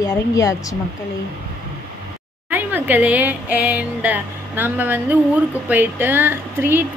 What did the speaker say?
இறங்கியாச்சு மக்களே. ஹாய் மக்களே, அண்ட் நம்ம வந்து ஊருக்கு போயிட்டு 3.